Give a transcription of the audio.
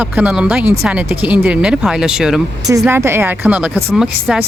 Kanalımda internetteki indirimleri paylaşıyorum. Sizler de eğer kanala katılmak isterseniz